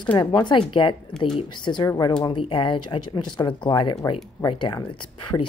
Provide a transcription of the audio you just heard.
Once I get the scissor right along the edge, I'm just going to glide it right down. It's pretty